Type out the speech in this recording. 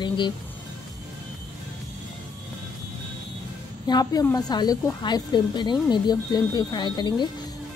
यहाँ पे हम मसाले को हाई फ्लेम पे नहीं, मीडियम फ्लेम पे फ्राई करेंगे।